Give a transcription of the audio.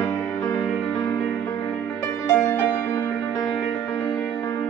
(no speech)